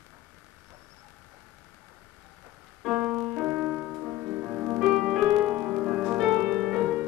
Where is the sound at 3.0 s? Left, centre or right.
Centre.